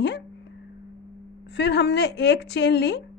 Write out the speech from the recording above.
है। फिर हमने एक चेन ली।